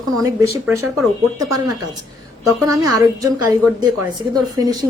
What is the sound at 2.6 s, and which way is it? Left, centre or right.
Speech, centre.